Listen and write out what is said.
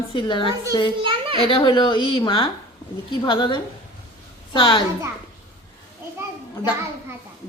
সিল্লা রাখছে। এটা হলো ই মা, কি ভাজা দেন? চাল। এটা ডাল ভাজা।